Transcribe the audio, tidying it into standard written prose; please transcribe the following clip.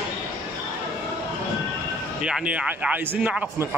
يعني عايزين نعرف من.